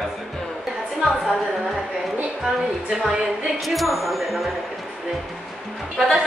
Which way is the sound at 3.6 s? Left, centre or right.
Centre.